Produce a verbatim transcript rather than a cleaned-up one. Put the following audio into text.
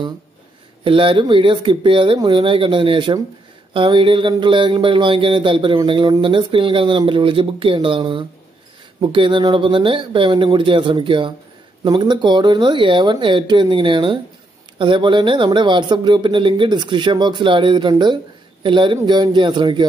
എല്ലാവരും video skip ചെയ്യാതെ മുഴുവനായി കണ്ടതിന് ശേഷം ആ വീഡിയോയിൽ കണ്ടിട്ടുള്ള ഏതെങ്കിലും ബൈക്കുകൾ വാങ്ങിക്കാനായി താല്പര്യമുണ്ടെങ്കിൽ ഉടൻ തന്നെ സ്ക്രീനിൽ കാണുന്ന നമ്പറിൽ വിളിച്ച് ബുക്ക് ചെയ്യേണ്ടതാണ്. ബുക്ക് ചെയ്യുന്നതിനോടൊപ്പം തന്നെ പേയ്മെന്റും കൂടി ചെയ്യാൻ ശ്രമിക്കുക. നമുക്കിന്ന് കോഡ് വരുന്നത് A one A to എന്നിങ്ങനെയാണ്. അതേപോലെ തന്നെ നമ്മുടെ വാട്സപ്പ് ഗ്രൂപ്പിന്റെ ലിങ്ക് ഡിസ്ക്രിപ്ഷൻ ബോക്സിൽ ആഡ് ചെയ്തിട്ടുണ്ട്. എല്ലാവരും ജോയിൻ ചെയ്യാൻ ശ്രമിക്കുക.